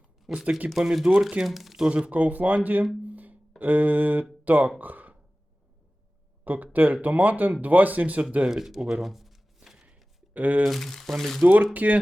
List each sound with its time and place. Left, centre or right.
0.3 s speech: centre
1.5 s speech: centre
1.8 s speech: right
2.0 s speech: right
3.0 s a sound: right
3.6 s speech: right
4.8 s a sound: right
6.4 s a sound: right
6.7 s speech: right
8.4 s speech: centre
10.3 s speech: right
10.7 s speech: centre
11.4 s speech: right